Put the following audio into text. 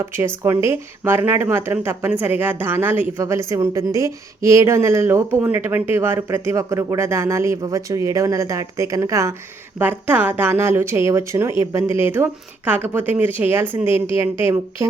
చేసుకోండి. మరునాడు మాత్రం తప్పనిసరిగా దానాలు ఇవ్వవలసి ఉంటుంది. 7వ నెల లోపు ఉన్నటువంటి వారు ప్రతి ఒక్కరూ కూడా దానాలు ఇవ్వవచ్చు. 7వ నెల దాటితే కనుక భర్త దానాలు చేయవచ్చును, ఇబ్బంది లేదు. కాకపోతే మీరు చేయాల్సింది ఏంటి అంటే ముఖ్యంగా